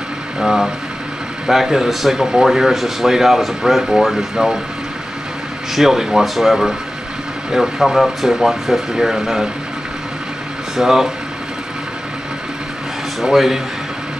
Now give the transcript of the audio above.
Back into the signal board here, it's just laid out as a breadboard. There's no shielding whatsoever. They were coming up to 150 here in a minute. So, still waiting.